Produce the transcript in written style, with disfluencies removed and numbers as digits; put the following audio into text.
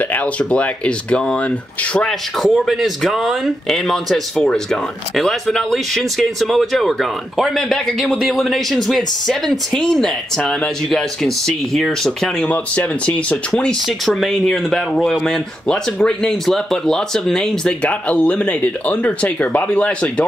Aleister Black is gone. Trash Corbin is gone. And Montez Ford is gone. And last but not least, Shinsuke and Samoa Joe are gone. All right, man, back again with the eliminations. We had 17 that time, as you guys can see here. So counting them up, 17. So 26 remain here in the Battle Royal, man. Lots of great names left, but lots of names that got eliminated. Undertaker, Bobby Lashley,